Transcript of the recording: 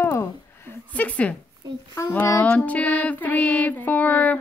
6. 1, 2, 3, 4,